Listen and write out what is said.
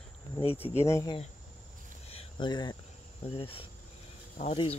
I need to get in here. Look at that. Look at this. All these.